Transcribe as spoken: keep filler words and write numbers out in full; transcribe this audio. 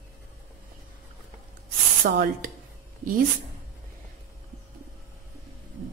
Salt is.